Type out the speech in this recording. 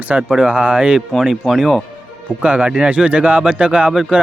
વરસાદ પડ્યો. હા હા, એ પોણી પોણીઓ ભૂક્કા કાઢી નાખ્યો. જગા આ બાજ તક, આ બાજ કર.